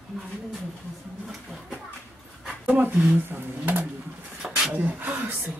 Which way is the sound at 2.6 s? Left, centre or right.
Right.